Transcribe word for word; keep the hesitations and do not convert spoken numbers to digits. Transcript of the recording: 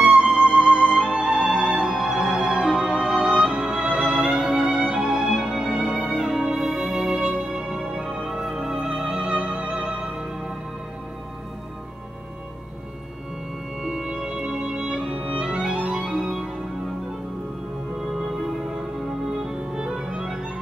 (no speech)